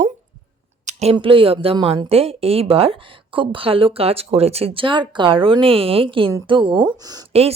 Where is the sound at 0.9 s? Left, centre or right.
Right.